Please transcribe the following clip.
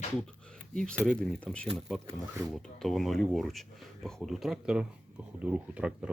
Тут і всередині там ще накладка на крило. Тобто воно ліворуч по ходу трактора, по ходу руху трактора.